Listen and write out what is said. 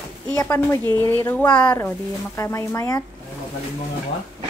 Iyapan mo di ruar, o di makamaymayat. Ay, mabalin mo nga ko.